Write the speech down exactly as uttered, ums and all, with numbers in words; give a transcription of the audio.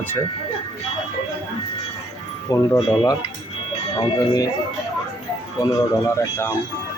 আছে পনেরো ডলার, হংকংয়ে পনেরো ডলার একটা আম।